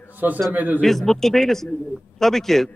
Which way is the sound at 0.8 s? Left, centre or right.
Centre.